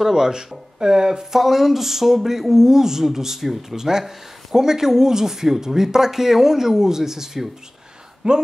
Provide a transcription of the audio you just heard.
para baixo. Falando sobre o uso dos filtros, né? Como é que eu uso o filtro e para que, onde eu uso esses filtros?